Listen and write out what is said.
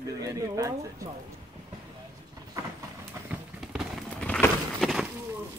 Really any advantage.